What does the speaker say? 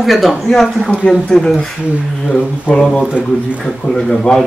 Wiadomo. Ja tylko wiem tyle, że upolował tego dzika kolega.